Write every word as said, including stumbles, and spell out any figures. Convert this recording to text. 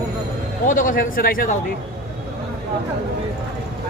ও দেখো, সেদাইছে যাও দি।